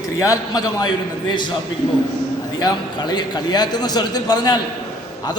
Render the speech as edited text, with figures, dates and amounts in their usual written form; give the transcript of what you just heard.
ക്രിയാത്മകമായൊരു നിർദ്ദേശം സമർപ്പിക്കുമ്പോൾ അദ്ദേഹം കളിയാക്കുന്ന സ്വരത്തിൽ പറഞ്ഞാൽ അത്.